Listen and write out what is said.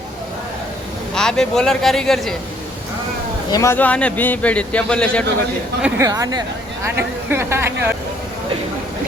આ બે બોલર કારીગર છે. એમાં જો આને ભી પડી, ટેબલે સેટું કરી આને આને આને.